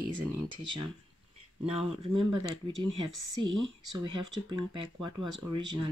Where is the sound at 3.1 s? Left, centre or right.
Right.